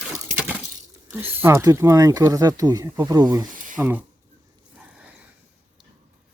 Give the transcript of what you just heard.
А, тут маленько рататуй. Попробуй. А ну.